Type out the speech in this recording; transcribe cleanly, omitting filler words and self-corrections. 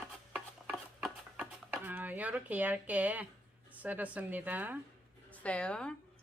이렇게 얇게 썰었습니다.